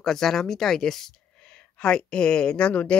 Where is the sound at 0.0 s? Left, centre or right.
Centre.